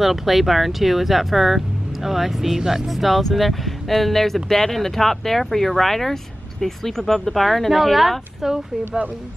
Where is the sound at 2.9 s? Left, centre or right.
Centre.